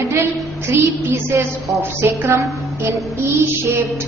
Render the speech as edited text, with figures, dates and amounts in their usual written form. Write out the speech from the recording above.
Middle three pieces of sacrum in E-shaped.